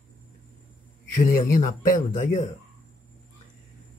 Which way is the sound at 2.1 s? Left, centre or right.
Left.